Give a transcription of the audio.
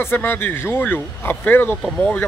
Semana de julho, a Feira do Automóvel já